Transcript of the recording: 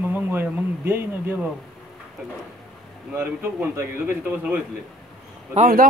مونږ وایو، مونږ بیا نه بیا به نو ارمیټوب غونډه کې ځکه چې ته ورسره ولې تلې؟ او دا.